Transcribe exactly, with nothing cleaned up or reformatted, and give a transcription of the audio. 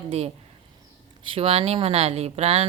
दे. शिवानी म्हणाली, प्राण.